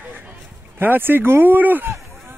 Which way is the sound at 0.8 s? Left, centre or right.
Right.